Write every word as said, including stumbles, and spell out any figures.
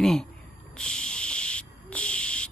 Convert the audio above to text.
Ni.